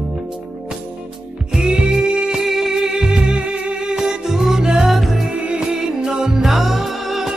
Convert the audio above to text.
Itu negeri nona.